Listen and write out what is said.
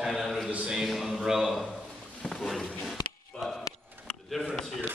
Kind of under the same umbrella for you. But the difference here.